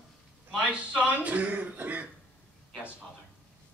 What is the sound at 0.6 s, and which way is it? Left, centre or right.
A man's voice, right.